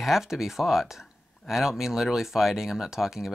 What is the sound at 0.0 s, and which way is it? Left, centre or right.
Speech, centre.